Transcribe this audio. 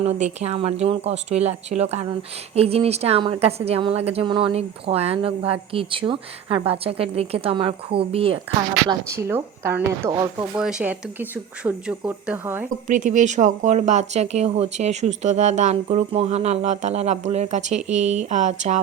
দেখে আমার যেমন কষ্টই লাগছিল, কারণ এই জিনিসটা আমার কাছে যেমন লাগে যেমন অনেক ভয়ানক বা কিছু। আর বাচ্চাকে দেখে তো আমার খুবই খারাপ লাগছিল, কারণ এত অল্প বয়সে এত কিছু সহ্য করতে হয়। পৃথিবীর সকল বাচ্চাকে হচ্ছে সুস্থতা দান করুক মহান আল্লাহ তাআলা রাব্বুলের কাছে এই।